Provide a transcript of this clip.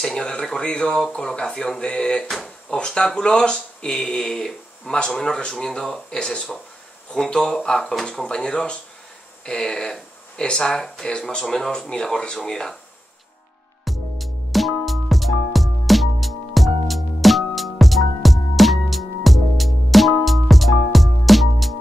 Diseño del recorrido, colocación de obstáculos y más o menos resumiendo es eso. Junto con mis compañeros, esa es más o menos mi labor resumida.